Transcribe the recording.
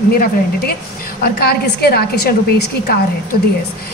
मेरा फ्रेंड है, ठीक है। और कार किसके? राकेश एंड रुपेश की कार है, तो देयर्स।